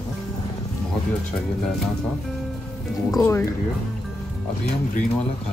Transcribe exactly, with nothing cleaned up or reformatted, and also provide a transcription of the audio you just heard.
बहुत ही अच्छा ये लैना का गोल्ड सुपीरियर। अभी हम ग्रीन वाला खा।